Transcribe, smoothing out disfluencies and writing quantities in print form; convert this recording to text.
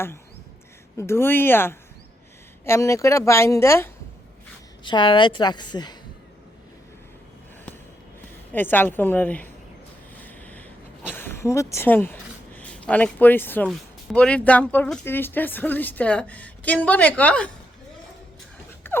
ধুইয়া এমনি করে বাইন্দা সারা রাত রাখছে এই চাল কুমড়ারে, বুঝছেন? অনেক পরিশ্রম। বড়ির দাম পড়বো 30 টাকা 40 টাকা। কিনবো নে ক।